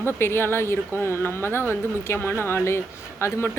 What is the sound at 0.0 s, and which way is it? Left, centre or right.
Speech, left.